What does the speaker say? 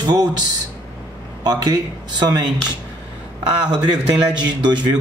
Volts, ok? Somente. Ah, Rodrigo, tem LED de 2,8,